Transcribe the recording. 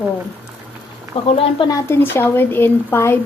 Pakuluan pa natin siya within 5